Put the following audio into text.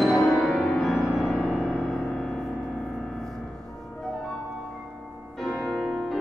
(no speech)